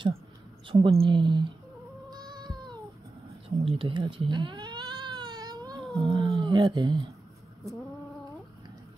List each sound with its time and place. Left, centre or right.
0.7 s speech: right
2.0 s a sound: centre
3.4 s speech: right